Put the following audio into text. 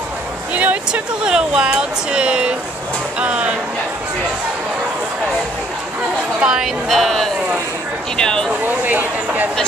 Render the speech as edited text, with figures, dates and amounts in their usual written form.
You know, it took a little while to find the, you know, the